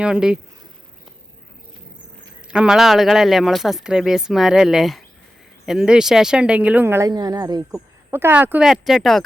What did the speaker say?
നമ്മളെ ആളുകളല്ലേ, നമ്മളെ സബ്സ്ക്രൈബേഴ്സ്മാരല്ലേ. എന്ത് വിശേഷം ഉണ്ടെങ്കിലും നിങ്ങളെ ഞാൻ അറിയിക്കും. അപ്പോൾ കാക്കു വരട്ടോ.